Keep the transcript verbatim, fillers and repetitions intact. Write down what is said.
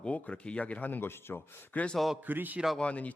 그렇게 이야기를 하는 것이죠. 그래서 grit이라고 하는 이